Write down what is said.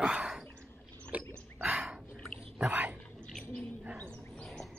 Давай.